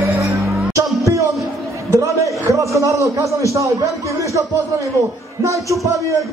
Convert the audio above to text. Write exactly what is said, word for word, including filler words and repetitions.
Šampion drame Hrvatskog narodnog kazališta, veliki vriškom pozdravimo najčupavijeg.